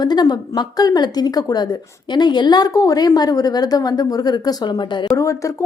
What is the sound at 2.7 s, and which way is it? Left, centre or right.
A woman's voice, left.